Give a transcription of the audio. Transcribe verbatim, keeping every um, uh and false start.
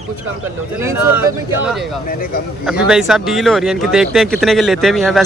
कुछ कम कर लो। तीन सौ रुपए में क्या हो जाएगा? मैंने कम किया। अभी भाई साहब डील हो रही है इनकी, देखते हैं कितने के लेते भी हैं। वैसे।